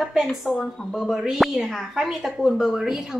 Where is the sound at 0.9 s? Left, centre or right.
Centre.